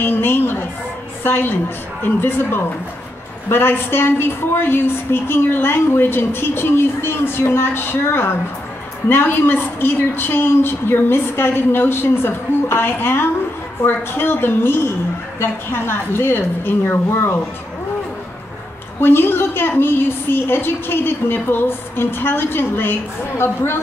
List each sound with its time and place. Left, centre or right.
0.0 s a woman's voice: left
18.9 s a woman's voice: left